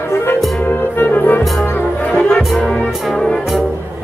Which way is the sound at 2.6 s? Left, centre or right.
Centre.